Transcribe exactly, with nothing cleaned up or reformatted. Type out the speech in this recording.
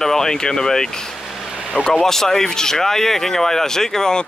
Wel één keer in de week. Ook al was daar eventjes rijden, gingen wij daar zeker wel.